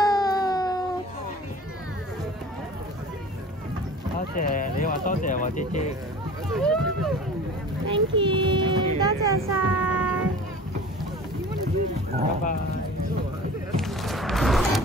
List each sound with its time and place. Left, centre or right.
0.0 s a sound: centre
4.4 s speech: left
6.5 s run: centre
7.9 s speech: centre
9.5 s child singing: centre
13.7 s a sound: centre